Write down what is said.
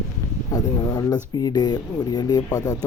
அதுங்க நல்ல ஸ்பீடு. ஒரு எலியை பார்த்தா.